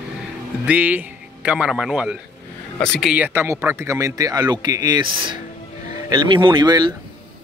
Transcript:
De cámara manual. Así que ya estamos prácticamente a lo que es el mismo nivel.